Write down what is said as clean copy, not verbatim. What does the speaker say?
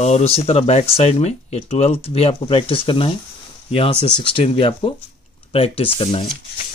और उसी तरह बैक साइड में ये 12th भी आपको प्रैक्टिस करना है, यहाँ से 16th भी आपको प्रैक्टिस करना है।